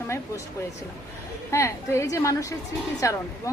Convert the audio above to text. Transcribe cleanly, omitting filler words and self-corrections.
সময় পোস্ট করেছিলাম। হ্যাঁ, তো এই যে মানুষের স্মৃতিচারণ এবং